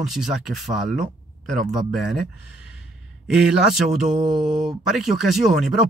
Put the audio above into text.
Non si sa che fallo, però va bene. E la Lazio ha avuto parecchie occasioni, però.